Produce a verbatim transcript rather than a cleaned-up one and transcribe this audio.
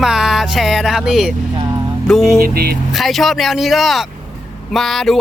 มาแชร์นะครับนี่ ดู ยินดี ใครชอบแนวนี้ก็ มาดู